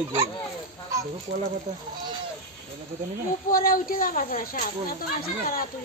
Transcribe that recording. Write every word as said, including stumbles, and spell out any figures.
দেখো কলা পাতা, কলা পাতা। উপরে উঠে যাবা সাপ, এত মাসের তারা।